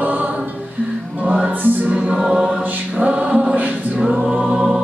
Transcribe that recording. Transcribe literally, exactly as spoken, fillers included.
Мать сыночка ждет.